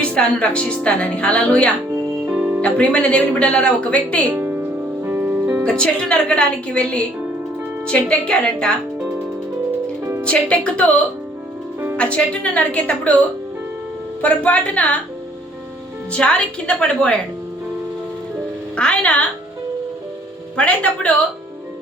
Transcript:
విడిపిస్తాను, రక్షిస్తానని. హల్లెలూయా. నా ప్రియమైన దేవుని బిడ్డలారా, ఒక వ్యక్తి ఒక చెట్టు నరకడానికి వెళ్ళి చెట్టు ఎక్కాడంట. చెట్టు ఎక్కుతూ ఆ చెట్టును నరికేటప్పుడు పొరపాటున జారి కింద పడిపోయాడు. ఆయన పడేటప్పుడు.